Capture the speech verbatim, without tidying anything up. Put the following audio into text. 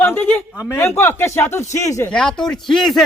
શાંતિજી, અમે- એમ કહો કે શાતુર સિંહ છે. શાતુર સિંહ છે.